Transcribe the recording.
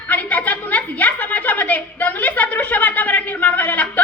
आणि त्याच्यातूनच या समाजामध्ये दंगली सदृश वातावरण निर्माण व्हायला लागतं.